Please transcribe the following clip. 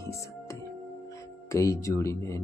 सकते। कई जोड़ी नैन।